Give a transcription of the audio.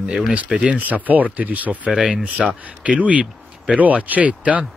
È un'esperienza forte di sofferenza che lui però accetta.